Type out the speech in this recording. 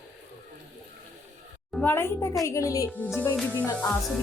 വളയിട്ട കൈകളിലെ രുചിവൈവിധ്യങ്ങൾ.